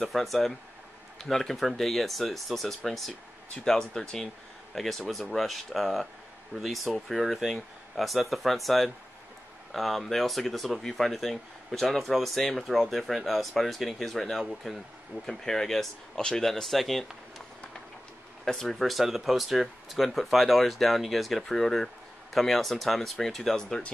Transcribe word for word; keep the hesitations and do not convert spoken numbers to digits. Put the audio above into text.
The front side. Not a confirmed date yet, so it still says spring two thousand thirteen. I guess it was a rushed uh, release whole pre-order thing. Uh, so that's the front side. Um, they also get this little viewfinder thing, which I don't know if they're all the same or if they're all different. Uh, Spider's getting his right now. We'll, can, we'll compare, I guess. I'll show you that in a second. That's the reverse side of the poster. Let's go ahead and put five dollars down. You guys get a pre-order coming out sometime in spring of two thousand thirteen.